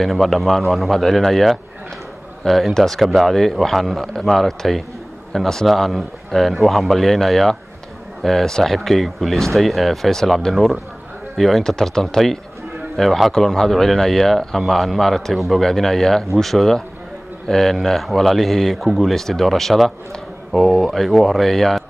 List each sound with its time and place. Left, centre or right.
0.0 s speech: centre